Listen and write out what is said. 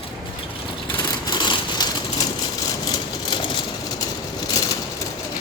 (no speech)